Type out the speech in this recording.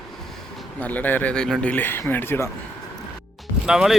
നല്ല ടയർ ഏതെങ്കിലും ഉണ്ടെങ്കിലേ മേടിച്ചിടാം. നമ്മൾ.